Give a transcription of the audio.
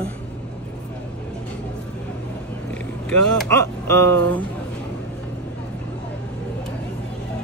There we go. Uh-oh.